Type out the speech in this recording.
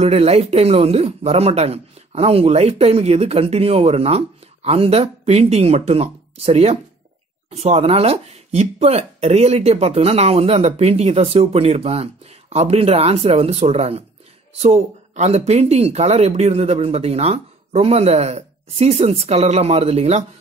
உங்களுடைய லைஃப் டைமில் வந்து வரமாட்டாங்க. ஆனால் உங்கள் லைஃப் டைமுக்கு எது கண்டினியூவாக வரும்னா அந்த பெயிண்டிங் மட்டும்தான். சரியா? ஸோ அதனால் இப்போ ரியாலிட்டியை பார்த்தீங்கன்னா நான் வந்து அந்த பெயிண்டிங்கை தான் சேவ் பண்ணியிருப்பேன் அப்படின்ற ஆன்சரை வந்து சொல்கிறாங்க. ஸோ அந்த பெயிண்டிங் கலர் எப்படி இருந்தது அப்படின்னு பார்த்தீங்கன்னா ரொம்ப அந்த சீசன்ஸ் கலர்லாம் மாறுது இல்லைங்களா?